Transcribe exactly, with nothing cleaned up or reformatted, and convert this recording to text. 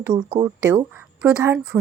দূর করতেও প্রধান।